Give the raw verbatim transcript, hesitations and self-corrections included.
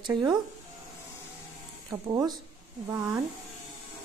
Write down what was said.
छ यो। Suppose one.